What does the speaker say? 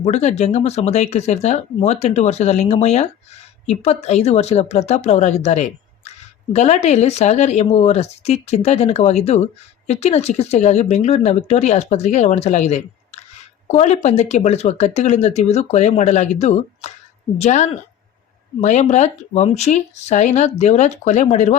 ಬುಡಗ ಜಂಗಮ ಸಮುದಾಯಕ್ಕೆ ಸೇರಿದ 38 ವರ್ಷದ ಲಿಂಗಮಯ್ಯ, 25 ವರ್ಷದ ಪ್ರತಾಪ್ ರವರಾಗಿದ್ದಾರೆ. ಗಲಾಟೆಯಲ್ಲಿ ಸಾಗರ್ ಎಂಬುವವರ ಸ್ಥಿತಿ ಚಿಂತಾಜನಕವಾಗಿದ್ದು, ಹೆಚ್ಚಿನ ಚಿಕಿತ್ಸೆಗಾಗಿ ಬೆಂಗಳೂರಿನ ವಿಕ್ಟೋರಿಯಾ ಆಸ್ಪತ್ರೆಗೆ ರವಾನಿಸಲಾಗಿದೆ. ಕೋಳಿ ಪಂದ್ಯಕ್ಕೆ ಬಳಸುವ ಕತ್ತಿಗಳಿಂದ ತಿವಿದು ಕೊಲೆ ಮಾಡಲಾಗಿದ್ದು, ಜಾನ್, ಮಯಂರಾಜ್, ವಂಶಿ, ಸಾಯಿನಾಥ್, ದೇವರಾಜ್ ಕೊಲೆ ಮಾಡಿರುವ.